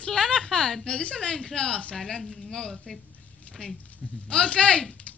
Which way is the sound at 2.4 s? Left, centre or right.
Centre.